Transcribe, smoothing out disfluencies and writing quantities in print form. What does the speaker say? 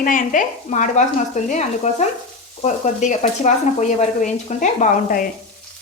అంటే మాడి వాసన వస్తుంది, అందుకోసం కొద్దిగా పచ్చి వాసన పోయే వరకు వేయించుకుంటే బాగుంటాయి.